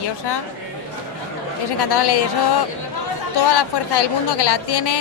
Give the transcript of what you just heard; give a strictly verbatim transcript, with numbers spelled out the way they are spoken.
Maravillosa. Es encantadora, le deseo toda la fuerza del mundo que la tiene.